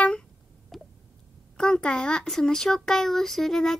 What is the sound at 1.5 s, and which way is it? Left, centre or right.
A child's voice, centre.